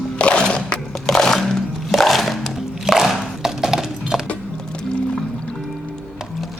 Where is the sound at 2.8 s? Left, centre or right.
Centre.